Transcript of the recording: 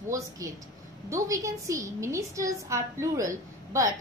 Was killed. Though we can see ministers are plural, but